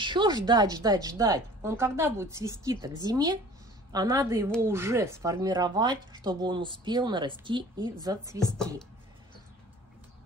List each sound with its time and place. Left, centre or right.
0.0 s speech: centre
8.4 s speech: centre